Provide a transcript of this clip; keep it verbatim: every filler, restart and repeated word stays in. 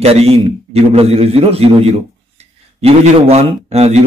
Carry in zero plus zero zero zero zero zero zero one zero.